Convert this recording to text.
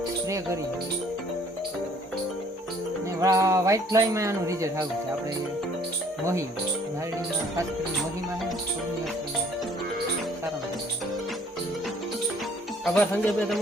Spray કરી ને white ફ્લાયમાં આનું રિઝલ્ટ સારું છે. આપણે મહી નારળીમાં, ખાસ કરીને મહીમાં છે ને, અગ્નિઅસ્ત્ર સારામાં સારું. આભાર સંજયભાઈ.